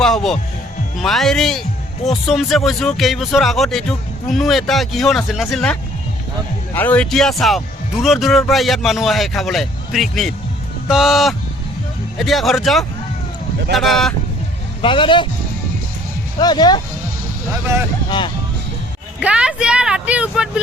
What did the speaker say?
হ'ব। মায়েৰি কচমচে কৈছোঁ, কেইবছৰ আগত এইটো কোনো এটা কিহো নাছিল, নাছিল না? আৰু এতিয়া চাওক, দূৰৰ দূৰৰ পৰা ইয়াত মানুহ আহে খাবলৈ পিকনিক। তো এতিয়া ঘৰত যাওঁ। Tata, bye bye দে, ঐ দে। Bye bye. গাছ, ইয়াৰ ৰাতিৰ ওপৰত।